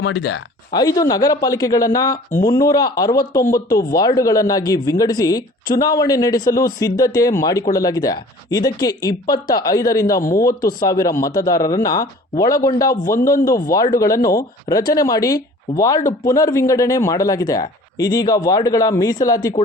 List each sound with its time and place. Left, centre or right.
0.0 s speech: left
0.7 s speech: centre